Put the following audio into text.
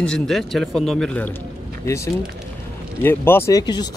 Бензинде, телефон номерлери. Эсин баасы 200.